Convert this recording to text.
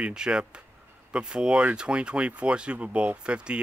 Championship before the 2024 Super Bowl 58.